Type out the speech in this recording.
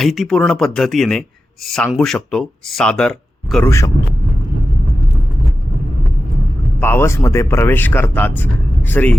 माहितीपूर्ण पद्धतीने सांगू शकतो, सादर करू शकतो. पावसमध्ये प्रवेश करताच श्री.